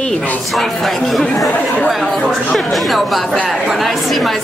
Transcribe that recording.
Age. Oh, thank you. Well, I don't know about that. When I see my